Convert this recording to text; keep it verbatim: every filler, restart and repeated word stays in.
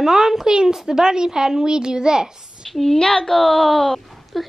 Mom cleans the bunny pen, we do this. Snuggle! Look